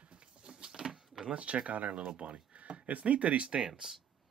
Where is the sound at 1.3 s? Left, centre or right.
Right.